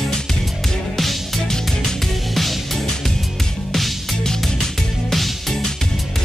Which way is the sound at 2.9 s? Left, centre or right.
Centre.